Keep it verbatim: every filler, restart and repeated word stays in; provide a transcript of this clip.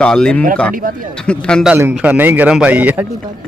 लिमका, ठंडा लिमका नहीं, गर्म पाई है।